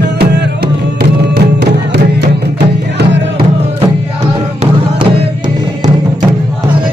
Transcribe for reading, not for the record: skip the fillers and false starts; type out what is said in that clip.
(no speech)